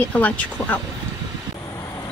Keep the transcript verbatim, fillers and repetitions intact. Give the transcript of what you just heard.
Electrical outlet.